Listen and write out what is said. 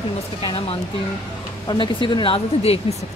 फिर मैं उसका कहना मानती हूँ और मैं किसी को नाराज़ होते देख नहीं सकती।